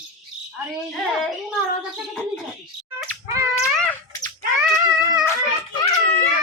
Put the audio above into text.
আরে এই 15,000 টাকা জিনিস আছে।